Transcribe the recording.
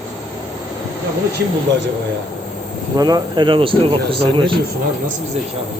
Ya bunu kim buldu acaba ya? Bana helal olsun Ya sen ne kazanmış. diyorsun abi? Nasıl bir zeka bu?